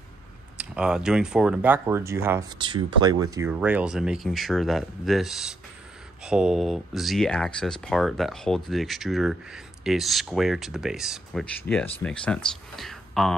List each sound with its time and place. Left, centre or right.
0.7 s speech: centre